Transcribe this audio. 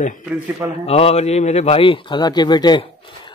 Principal हैं। और ये मेरे भाई खाला के बेटे।